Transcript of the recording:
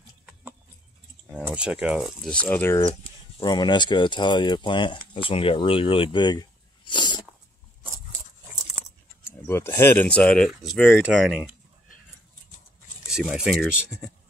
And we'll check out this other Romanesca Italia plant. This one got really, really big. But the head inside it is very tiny. You see my fingers.